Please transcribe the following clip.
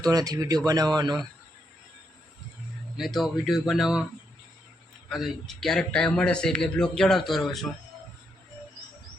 તો નથી વિડીયો બનાવવાનો, નહીં તો વિડીયો બનાવવા. આ તો ક્યારેક ટાઈમ મળે છે એટલે બ્લોગ ચડાવતો રહું છું.